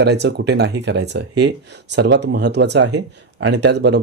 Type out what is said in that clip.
करायचं, कुठे नाही करायचं, हे सर्वात महत्त्वाचं आहे. आणि त्याचबरोबर.